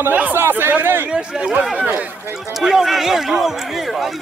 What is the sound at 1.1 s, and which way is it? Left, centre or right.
Speech, centre.